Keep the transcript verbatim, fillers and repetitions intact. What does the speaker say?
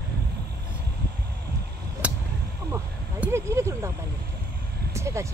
어머, 아, 이래, 이래 들은다고 빨리. 이렇게. 채가.